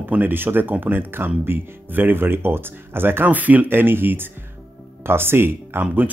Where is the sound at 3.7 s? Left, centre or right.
Right.